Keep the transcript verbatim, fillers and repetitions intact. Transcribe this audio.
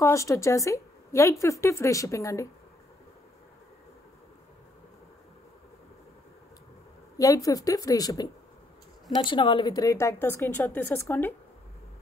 Cost వచ్చేసి eight fifty free shipping అండి. Eight fifty free shipping. నచ్చిన వాళ్ళు విత్ రేట్ ట్యాగ్తో స్క్రీన్ షాట్ తీసేసుకోండి.